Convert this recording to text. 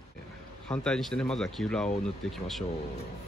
反対にしてね、まずはキフラを塗っていきましょう。